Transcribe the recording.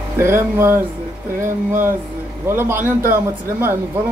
תראה מה זה, תראה מה זה. כבר לא מעניין אותם המצלמה, הם כבר לא.